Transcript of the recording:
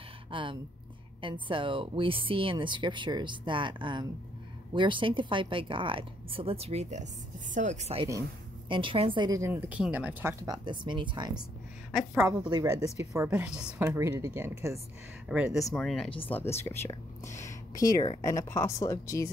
And so we see in the scriptures that we are sanctified by God. So let's read this. It's so exciting. And translated into the kingdom. I've talked about this many times. I've probably read this before, but I just want to read it again because I read it this morning. I just love the scripture. Peter, an apostle of Jesus